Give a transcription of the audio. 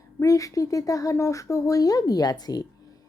বৃষ্টিতে তাহা নষ্ট হইয়া গিয়াছে।